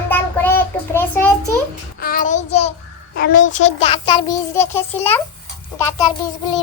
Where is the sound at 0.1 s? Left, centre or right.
Centre.